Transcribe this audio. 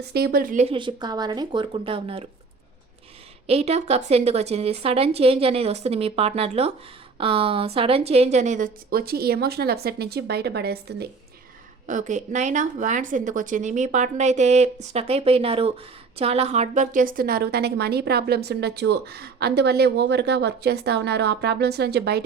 Stable relationship కావాలని కోరుకుంటా ఉన్నారు. Eight of cups ఎందుకు వచ్చింది? సడన్ చేంజ్ అనేది వస్తుంది మీ పార్ట్నర్లో. సడన్ చేంజ్ అనేది వచ్చి ఈ ఎమోషనల్ అప్సెట్ నుంచి బయటపడేస్తుంది. Okay, nine of wands ఎందుకు వచ్చింది? మీ పార్ట్నర్ అయితే స్ట్రక్ అయిపోయినారు, చాలా హార్డ్ వర్క్ చేస్తున్నారు, తనకి మనీ ప్రాబ్లమ్స్ ఉండొచ్చు, అందువల్లే ఓవర్గా వర్క్ చేస్తూ ఉన్నారు. ఆ ప్రాబ్లమ్స్ నుంచి బయట.